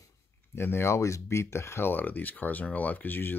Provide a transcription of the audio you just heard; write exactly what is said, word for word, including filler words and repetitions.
And they always beat the hell out of these cars in real life because usually